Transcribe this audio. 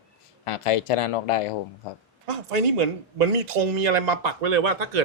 หาใครชนะน็อกได้ครับผมครับ ไฟต์นี้เหมือนมีธงมีอะไรมาปักไว้เลยว่าถ้าเกิด